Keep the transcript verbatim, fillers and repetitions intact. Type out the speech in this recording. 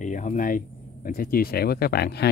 Thì hôm nay mình sẽ chia sẻ với các bạn hai.